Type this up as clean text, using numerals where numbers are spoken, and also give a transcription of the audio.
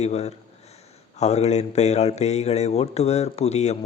அவர்கள் என் பெயரால் பேய்களை ஓட்டுவர், புதிய.